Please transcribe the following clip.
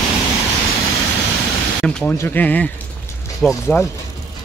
हम पहुंच चुके हैं वॉक्साल।